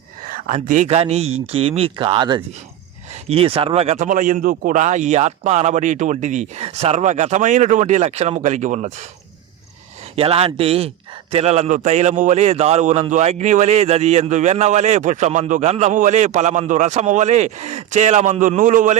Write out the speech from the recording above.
అంతేకాని ఇంకేమీ కాదది. ఈ సర్వగతముల యందు కూడా ఈ ఆత్మ అనబడేటువంటిది సర్వగతమైనటువంటి లక్షణము కలిగి ఉన్నది. ఎలా అంటే తిలలందు తైలము వలె, దారువునందు అగ్ని వలె, దది ఎందు వెన్న వలె, పుష్పమందు గంధము వలె, ఫలమందు రసము వలె, చేలమందు నూలు వలె.